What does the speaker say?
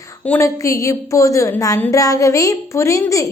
உனக்கு இப்போது நன்றாகவே புரிந்து.